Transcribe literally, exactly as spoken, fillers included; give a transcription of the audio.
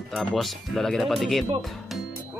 Tapos lalagyan na padikit.